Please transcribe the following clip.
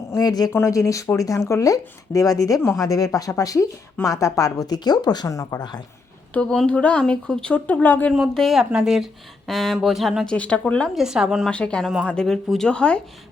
এর যে কোনো জিনিস পরিধান করলে দেবাদিদেব মহাদেবের পাশাপাশি মাতা পার্বতীকেও প্রসন্ন করা হয়। তো বন্ধুরা, আমি খুব ছোট্ট ব্লগের মধ্যেই আপনাদের বোঝানোর চেষ্টা করলাম যে শ্রাবণ মাসে কেন মহাদেবের পুজো হয়।